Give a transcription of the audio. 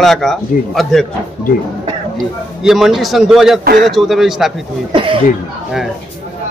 का अध्यक्ष। जी। ये मंडी सन 2013-14 में स्थापित हुई थी। जी।